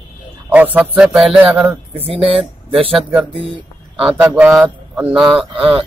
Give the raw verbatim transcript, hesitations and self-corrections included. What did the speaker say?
और सबसे पहले अगर किसी ने दहशतगर्दी, आतंकवाद और ना।